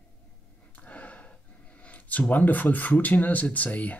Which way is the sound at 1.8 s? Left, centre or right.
Left.